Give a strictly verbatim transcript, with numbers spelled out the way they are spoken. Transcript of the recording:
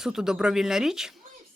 Суто добровільна річ.